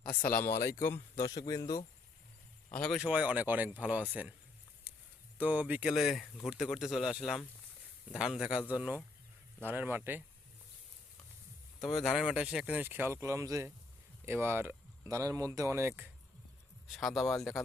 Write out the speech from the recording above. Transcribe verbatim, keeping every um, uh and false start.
আসসালামু আলাইকুম দর্শকবিন্দু, আশা করি সবাই অনেক অনেক ভালো আছেন। তো বিকেলে ঘুরতে ঘুরতে চলে আসলাম ধান দেখার জন্য ধানের মাঠে। তবে ধানের মাঠে এসে একটা জিনিস খেয়াল করলাম যে এবার ধানের মধ্যে অনেক সাদা বাল দেখা।